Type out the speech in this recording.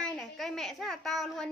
Này, cây mẹ rất là to luôn.